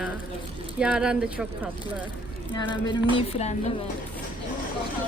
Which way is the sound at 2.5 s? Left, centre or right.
Centre.